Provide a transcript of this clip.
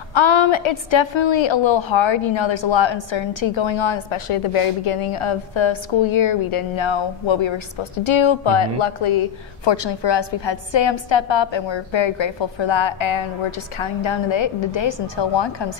It's definitely a little hard. You know, there's a lot of uncertainty going on, especially at the very beginning of the school year. We didn't know what we were supposed to do, but luckily, fortunately for us, we've had Sam step up, and we're very grateful for that. And we're just counting down the days until Juan comes.